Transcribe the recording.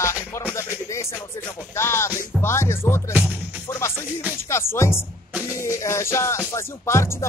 reforma da Previdência não seja votada e várias outras informações e reivindicações que já faziam parte da